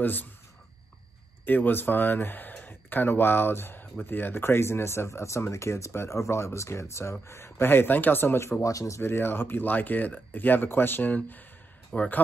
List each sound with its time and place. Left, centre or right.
0.0 s speech: left
1.4 s speech: left
9.0 s speech: left